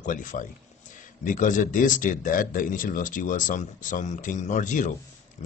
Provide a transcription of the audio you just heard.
Qualify, because they state that the initial velocity was something not zero.